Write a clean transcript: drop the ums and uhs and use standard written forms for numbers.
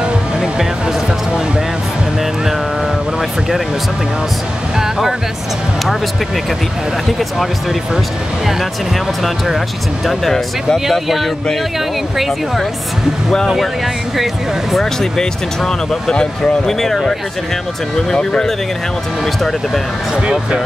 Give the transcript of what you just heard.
I think Banff, there's a festival in Banff, and then what am I forgetting? There's something else. Harvest. Harvest Picnic at I think it's August 31st, and that's in Hamilton, Ontario. Actually, it's in Dundas. Okay. With That's where you're based, no? Neil Young and Crazy Horse. Well, Neil Young and Crazy Horse. We're actually based in Toronto, but Toronto, we made our records in Hamilton. When we were living in Hamilton when we started the band. So. Okay.